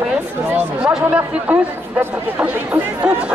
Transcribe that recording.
Moi, je vous remercie tous d'être tous et toutes.